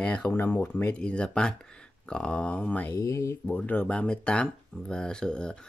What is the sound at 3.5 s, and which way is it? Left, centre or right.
Speech, left.